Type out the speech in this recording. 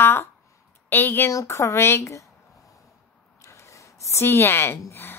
Agan Karig, CN.